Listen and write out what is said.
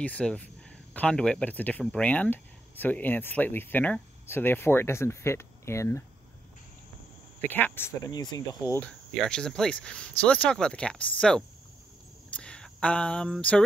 Piece of conduit, but it's a different brand, and it's slightly thinner, so therefore it doesn't fit in the caps that I'm using to hold the arches in place. So let's talk about the caps. So